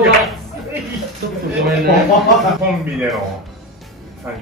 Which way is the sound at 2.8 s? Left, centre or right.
Centre.